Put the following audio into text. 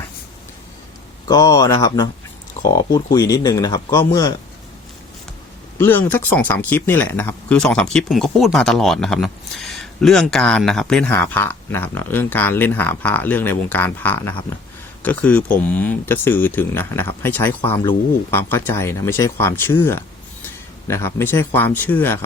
ก็นะครับเนาะขอพูดคุยนิดนึงนะครับ ก็เมื่อ เรื่องสัก2-3คลิปนี่แหละนะครับ คือ2-3คลิปผมก็พูดมาตลอดนะครับเนาะ เรื่องการนะครับเล่นหาพระนะครับเนาะเรื่องการเล่นหาพระเรื่องในวงการพระนะครับเนาะก็คือผมจะสื่อถึงนะครับ ให้ใช้ความรู้ความเข้าใจนะไม่ใช่ความเชื่อ นะครับ ไม่ใช่ความเชื่อ